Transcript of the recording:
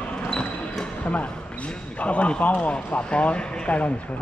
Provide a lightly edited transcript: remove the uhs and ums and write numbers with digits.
小麦，要不你帮我把包带到你车上。